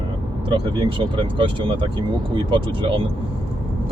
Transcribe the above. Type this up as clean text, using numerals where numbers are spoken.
Trochę większą prędkością na takim łuku i poczuć, że on